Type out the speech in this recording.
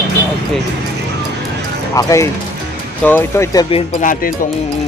Okay. Okay. So ito, interviewin po natin itong